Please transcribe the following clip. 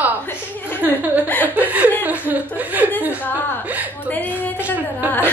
突然ですが、モデルになりたかったら。